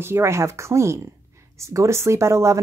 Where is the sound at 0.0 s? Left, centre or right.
Right.